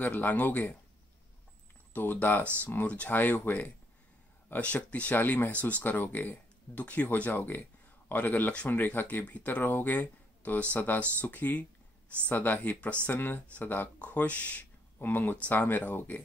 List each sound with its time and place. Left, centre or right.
0.0 s speech: left
2.0 s speech: left
15.0 s speech: left